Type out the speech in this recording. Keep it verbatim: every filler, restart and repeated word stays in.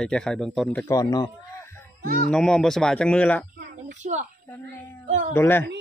แก้ไขเบื้องต้นไปก่อนเนาะ อืมน้องมอมบ่สบายจังมือละ โดนแล้ว โดนแล้ว.